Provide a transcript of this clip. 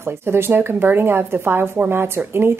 So there's no converting of the file formats or anything.